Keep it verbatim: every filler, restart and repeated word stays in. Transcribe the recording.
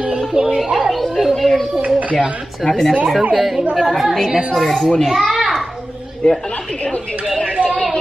So Yeah, I think that's what so good. I think that's what they're doing it. Yeah. And I think it would be real nice if we